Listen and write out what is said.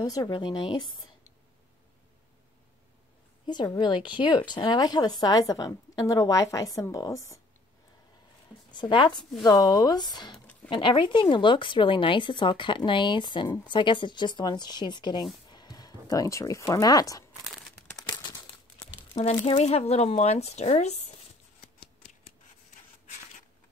Those are really nice. These are really cute. And I like how the size of them and little Wi-Fi symbols. So that's those. And everything looks really nice. It's all cut nice. And so I guess it's just the ones she's going to reformat. And then here we have little monsters.